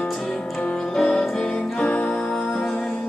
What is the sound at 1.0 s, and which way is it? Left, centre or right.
Music, centre.